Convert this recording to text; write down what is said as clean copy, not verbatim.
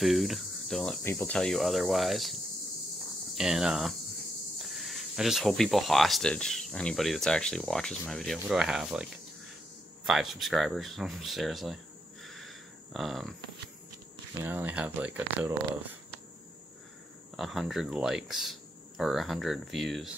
Food. Don't let people tell you otherwise. And I just hold people hostage. Anybody that's actually watches my video. What do I have? Like 5 subscribers? Seriously. I mean, I only have like a total of 100 likes or 100 views.